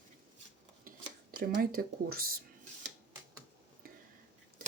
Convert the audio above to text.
Тримайте курс.